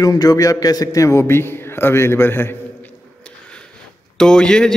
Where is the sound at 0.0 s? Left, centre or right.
Left.